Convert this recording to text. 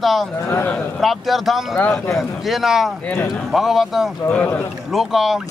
प्राप्त्यर्थं तेन भगवत लोक।